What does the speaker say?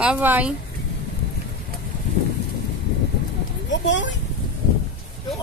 Lá vai, hein? Ficou bom, hein?